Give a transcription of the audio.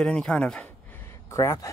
Any kind of crap.